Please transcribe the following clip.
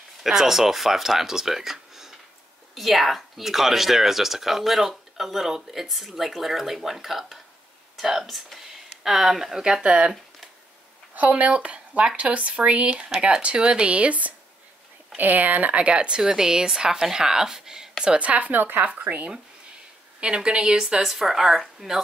It's also 5 times as big. Yeah. The cottage there is just a cup. A little, it's like literally 1 cup tubs. We got the whole milk, lactose free. I got 2 of these, and I got 2 of these, half and half. So it's half milk, half cream. And I'm going to use those for our milk.